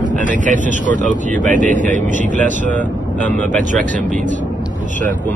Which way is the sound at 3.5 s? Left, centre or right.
Right.